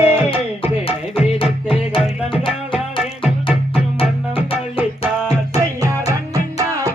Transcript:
தினை வீதத்தே கந்தன்களாலே மன்னம் கழித்தார். செய்யார்.